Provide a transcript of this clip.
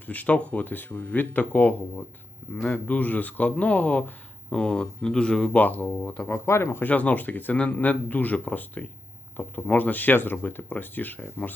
Відштовхуватись від такого от, не дуже складного, от, не дуже вибагливого там акваріуму. Хоча, знову ж таки, це не дуже простий. Тобто можна ще зробити простіше, можна.